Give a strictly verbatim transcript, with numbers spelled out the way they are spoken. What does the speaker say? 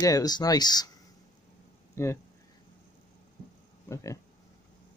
Yeah, it was nice. Yeah. Okay.